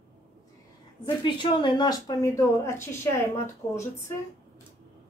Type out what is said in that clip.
Запеченный наш помидор очищаем от кожицы.